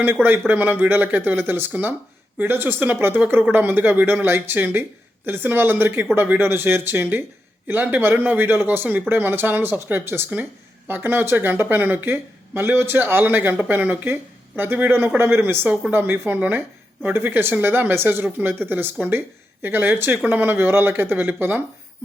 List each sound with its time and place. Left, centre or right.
0.0 s speech: right